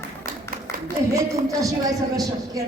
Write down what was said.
हे तुमच्याशिवाय सगळं शक्य.